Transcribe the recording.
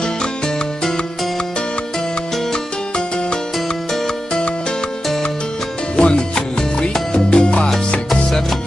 1, 2, 3, 5, 6, 7.